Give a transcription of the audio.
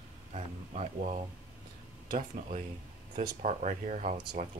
And like, well, definitely this part right here, how it's like